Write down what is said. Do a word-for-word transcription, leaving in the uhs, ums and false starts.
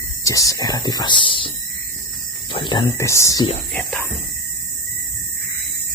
Jess Erativas Valdantes Eta.